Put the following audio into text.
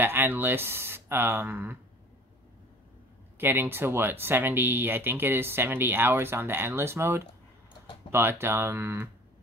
Endless, getting to what, 70, I think it is 70 hours on the endless mode. But,